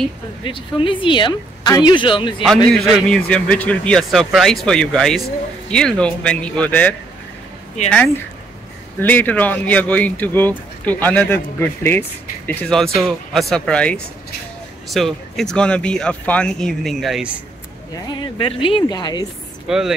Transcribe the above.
Beautiful museum. Unusual museum. Unusual museum, which will be a surprise for you guys. You'll know when we go there. Yes. And later on we are going to go to another good place, which is also a surprise. So it's gonna be a fun evening, guys. Yeah, Berlin, guys. Berlin.